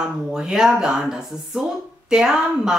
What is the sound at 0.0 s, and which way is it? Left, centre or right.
Speech, centre.